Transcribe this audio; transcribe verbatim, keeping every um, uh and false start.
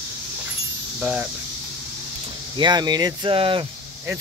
But yeah, I mean, it's uh, it's.